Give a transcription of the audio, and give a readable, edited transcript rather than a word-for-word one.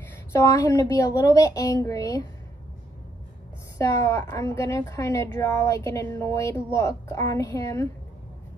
So I want him to be a little bit angry. So I'm gonna kind of draw like an annoyed look on him.